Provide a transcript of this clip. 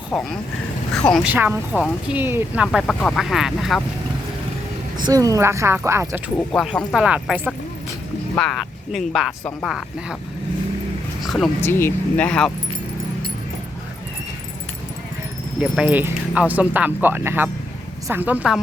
ของชำของที่นำไปประกอบอาหารนะครับ ซึ่งราคาก็อาจจะถูกกว่าท้องตลาดไปสักบาท 1 บาท 2 บาทนะครับ ขนมจีนนะครับ เดี๋ยวไปเอาส้มตำก่อนนะครับ สั่งส้มตำ